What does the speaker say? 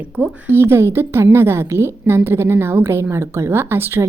ಈಗ ಇದು ತಣ್ಣಗಾಗಲಿ, ನಂತರ ಇದನ್ನು ನಾವು ಗ್ರೈಂಡ್ ಮಾಡಿಕೊಳ್ಳುವ. ಅಷ್ಟರಲ್ಲಿ.